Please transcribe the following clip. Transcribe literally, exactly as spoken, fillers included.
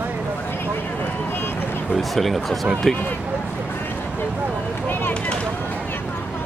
We're selling a cosmetic.